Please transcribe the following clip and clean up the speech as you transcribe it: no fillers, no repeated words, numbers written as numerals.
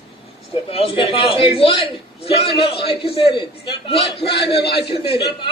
Step out. Step out. What crime have I committed? What crime have I committed?